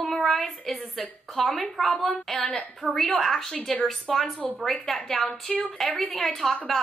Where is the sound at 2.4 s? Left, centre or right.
Centre.